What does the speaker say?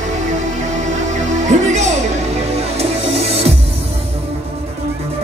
Here we go.